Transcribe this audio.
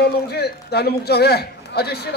Nungji tanü mokjang ya. Aji shi.